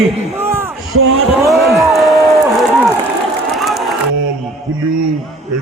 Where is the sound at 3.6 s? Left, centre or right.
Centre.